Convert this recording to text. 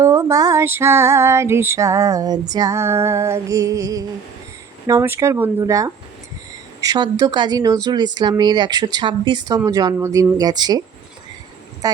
ভালোবাসার সাজ জাগে। নমস্কার বন্ধুরা, সদ্য কাজী নজরুল ইসলামের 126তম জন্মদিন গেছে। তাই।